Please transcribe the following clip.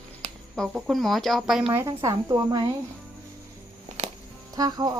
บอกว่าคุณหมอจะเอาไปไหมทั้งสามตัวไหม ถ้าเขาเอา